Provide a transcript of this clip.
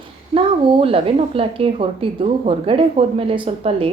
ನಾವು 11 ಓ ಕ್ಲಾಕ್ಗೆ ಹೊರಟಿದ್ದು. ಹೊರಗಡೆ ಹೋದ್ಮೇಲೆ ಸ್ವಲ್ಪ ಲೇಟ್.